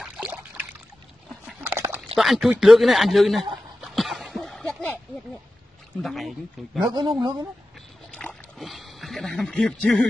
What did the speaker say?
តើអញជួយលើកនេះអញលើកនេះ យកនេះយកនេះ ដៃជួយ លើកនោះលើកនោះ ក្តាមគៀបជើង។